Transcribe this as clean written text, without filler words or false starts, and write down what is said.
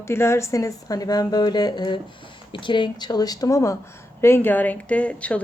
Dilerseniz hani ben böyle iki renk çalıştım ama rengarenk de çalışabilirsiniz.